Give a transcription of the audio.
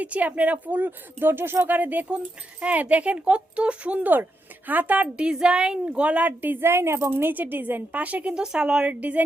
দিচ্ছি, আপনারা ফুল ধৈর্য সহকারে দেখুন। হ্যাঁ, দেখেন কত সুন্দর হাতার ডিজাইন, গলার ডিজাইন এবং নিচের ডিজাইন, পাশে কিন্তু সালোয়ারের ডিজাইন।